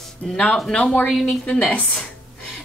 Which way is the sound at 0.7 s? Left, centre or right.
Centre.